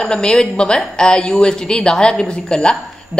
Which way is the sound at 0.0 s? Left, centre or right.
Centre.